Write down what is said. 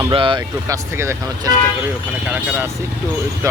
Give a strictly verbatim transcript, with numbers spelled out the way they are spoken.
আমরা একটু কাছ থেকে দেখানোর চেষ্টা করি ওখানে কারা কারা আছে, একটু একটু।